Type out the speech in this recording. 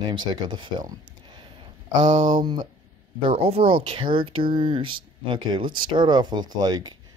Namesake of the film. Their overall characters. Okay, let's start off with like